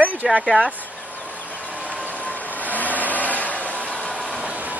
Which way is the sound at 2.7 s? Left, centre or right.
Left.